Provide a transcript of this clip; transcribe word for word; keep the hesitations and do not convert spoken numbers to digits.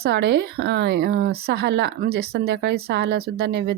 साडे सहाला म्हणजे संध्याकाळी सहालासुद्धा नैवेद्य.